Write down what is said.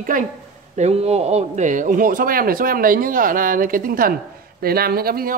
Kênh để ủng hộ shop em, để shop em lấy những gọi là cái tinh thần để làm những cái video.